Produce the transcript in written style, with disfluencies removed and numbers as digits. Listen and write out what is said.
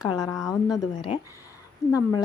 കളറാവുന്നത് വരെ നമ്മൾ.